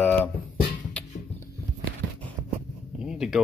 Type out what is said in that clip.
You need to go